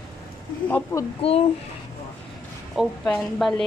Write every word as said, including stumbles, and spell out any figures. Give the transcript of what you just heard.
Mapud ko. Open, balik.